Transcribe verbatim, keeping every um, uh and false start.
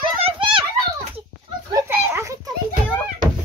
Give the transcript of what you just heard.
Arrête ta vidéo.